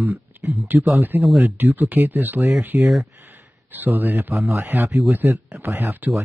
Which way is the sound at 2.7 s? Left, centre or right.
Centre.